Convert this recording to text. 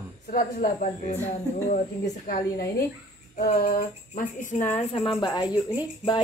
186. Wow, tinggi sekali. Nah, ini Mas Isnan sama Mbak Ayu. Ini Mbak